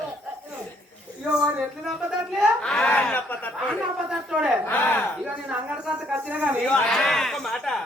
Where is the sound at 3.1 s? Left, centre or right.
Left.